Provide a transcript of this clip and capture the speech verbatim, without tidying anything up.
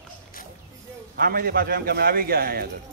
આમાંથી પાછો એમ કે અમે આવી ગયા અહીંયા આગળ.